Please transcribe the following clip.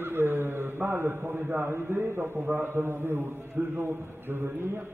Mâles sont déjà arrivés, donc on va demander aux deux autres de venir.